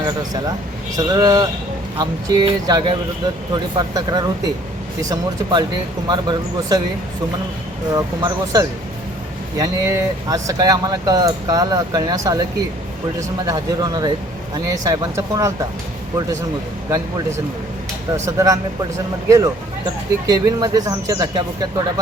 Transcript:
रस्त्याला सदर आमची जागाविरुद्ध थोडीफार तक्रार होती. ती समोरची पार्टी कुमार भरत गोसावी, सुमन कुमार गोसावी यांनी आज सकाळी आम्हाला काल कळण्यास आलं की पोलीस स्टेशनमध्ये हजर होणार आहेत आणि साहेबांचा फोन आला होता पोलीस स्टेशनमधून, गांधी पोलीस स्टेशनमधून. तर सदर आम्ही पोलीस स्टेशनमध्ये गेलो तर ते केबिनमध्येच आमच्या धक्क्याबुक्क्या थोड्याफार.